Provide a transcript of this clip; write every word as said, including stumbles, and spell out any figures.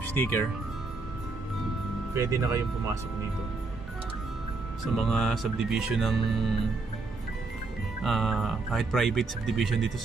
Sticker, pwede na kayong pumasok dito sa mga subdivision ng uh, kahit private subdivision dito.